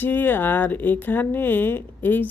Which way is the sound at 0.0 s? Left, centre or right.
Left.